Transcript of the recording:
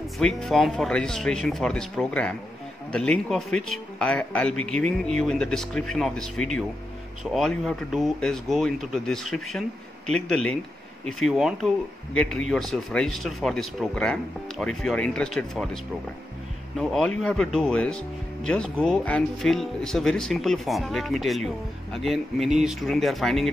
Quick form for registration for this program, the link of which I'll be giving you in the description of this video. So all you have to do is go into the description, click the link. If you want to get yourself registered for this program, or if you are interested for this program. Now all you have to do is just go and fill. It's a very simple form, let me tell you. Again, many students, they are finding it